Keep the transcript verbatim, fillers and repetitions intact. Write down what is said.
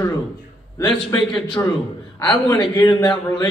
True. Let's make it true. I want to get in that relationship.